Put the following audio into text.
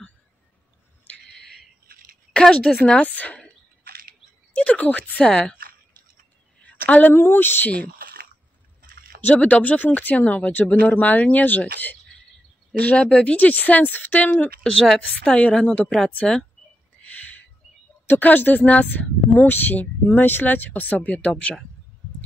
Każdy z nas nie tylko chce, ale musi, żeby dobrze funkcjonować, żeby normalnie żyć, żeby widzieć sens w tym, że wstaje rano do pracy, to każdy z nas musi myśleć o sobie dobrze.